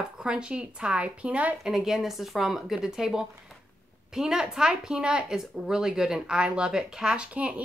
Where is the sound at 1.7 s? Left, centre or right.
Centre.